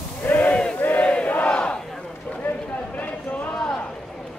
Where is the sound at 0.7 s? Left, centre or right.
Left.